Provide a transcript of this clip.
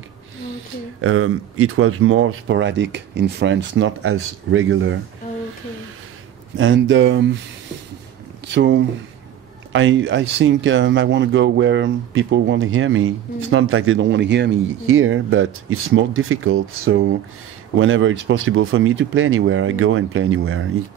Okay. It was more sporadic in France, not as regular. Okay. And so I think I want to go where people want to hear me. It's not like they don't want to hear me here, but it's more difficult. So whenever it's possible for me to play anywhere, I go and play anywhere.